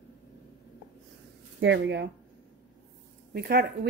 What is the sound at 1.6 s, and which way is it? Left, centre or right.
Speech, right.